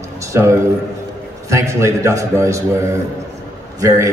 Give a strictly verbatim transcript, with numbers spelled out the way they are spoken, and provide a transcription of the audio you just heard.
So thankfully the Duffer Bros were very